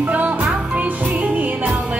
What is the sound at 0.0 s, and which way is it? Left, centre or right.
Music, right.